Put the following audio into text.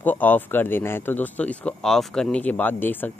को ऑफ कर देना है। तो दोस्तों इसको ऑफ करने के बाद देख सकते